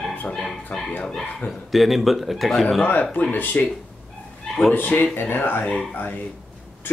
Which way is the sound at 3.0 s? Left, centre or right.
Left.